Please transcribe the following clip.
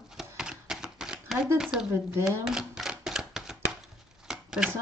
Haideți să vedem.